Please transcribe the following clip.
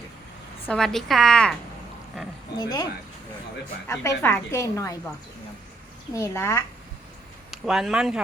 สวัสดีค่ะ นี่เด้ เอาไปฝากเจ๊หน่อยบอก นี่ละ หวานมันค่ะ